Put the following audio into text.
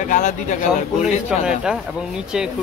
Colour দুইটা colour, সম্পূর্ণ স্টোনের এটা, এবং নিচে খুব।